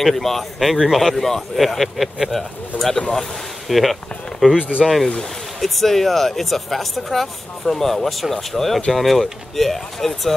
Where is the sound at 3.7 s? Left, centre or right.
Centre.